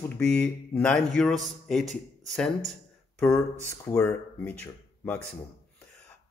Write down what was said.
Would be €9.80 per square meter maximum.